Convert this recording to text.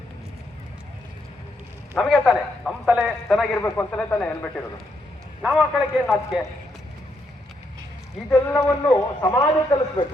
ನಮಗೆ ತಾನೆ, ನಮ್ಮ ತಲೆ ಚೆನ್ನಾಗಿರ್ಬೇಕು ಅಂತಲೇ ತಾನೆ ಹೆಲ್ಮೆಟ್ ಇರೋದು. ನಾವು ಹಾಕೊಳ್ಳಕ್ಕೆ ಏನ್ ನಾಚಿಕೆ? ಇದೆಲ್ಲವನ್ನು ಸಮಾಜಕ್ಕೆ ಕಲಿಸ್ಬೇಕು.